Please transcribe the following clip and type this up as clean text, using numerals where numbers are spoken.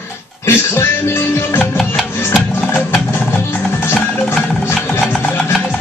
He's climbing up above, he's snatching your people up. Trying to bring him.